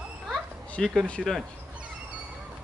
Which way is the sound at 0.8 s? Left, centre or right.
Centre.